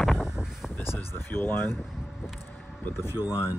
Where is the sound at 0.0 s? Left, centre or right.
Centre.